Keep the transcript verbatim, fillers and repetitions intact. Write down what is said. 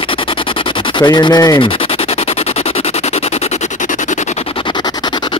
Say your name.